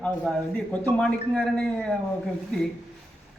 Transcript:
ఇది కొత్త మాణిక్యం గారనే ఒక వ్యక్తి.